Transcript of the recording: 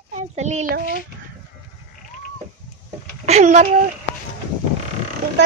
Sa lilo. Maro.